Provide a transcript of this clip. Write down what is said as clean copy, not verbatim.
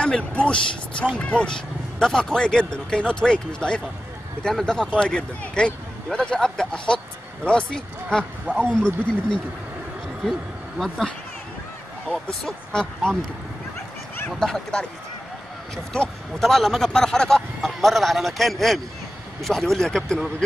بتعمل push، strong push، دفعه قوية جدا، okay، not weak، مش ضعيفة، بتعمل دفعه قوية جدا، okay. يبقى دلوقتي ابدا أحط راسي ها وأقوم ركبتي الاثنين كده، شايفين؟ واتدحرج اهو، بصوا ها، اعمل كده واتدحرج كده على ايدي، شفتوه؟ وطبعا لما اجي اتمرن حركة اتمرن على مكان امن، مش واحد يقول لي يا كابتن أنا.